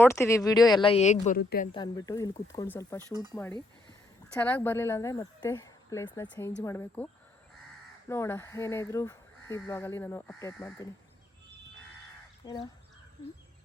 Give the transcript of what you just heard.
ನೋಡ್ತೀವಿ ವಿಡಿಯೋ ಎಲ್ಲ ಹೇಗೆ ಬರುತ್ತೆ ಅಂತ ಅಂದ್ಬಿಟ್ಟು. ಇಲ್ಲಿ ಕುತ್ಕೊಂಡು ಸ್ವಲ್ಪ ಶೂಟ್ ಮಾಡಿ, ಚೆನ್ನಾಗಿ ಬರಲಿಲ್ಲ ಅಂದರೆ ಮತ್ತೆ ಪ್ಲೇಸ್ನ ಚೇಂಜ್ ಮಾಡಬೇಕು. ನೋಡೋಣ, ಏನೇ ಇದ್ರೂ ಈ ವ್ಲಾಗಲ್ಲಿ ನಾನು ಅಪ್ಡೇಟ್ ಮಾಡ್ತೀನಿ. ಏನಾ?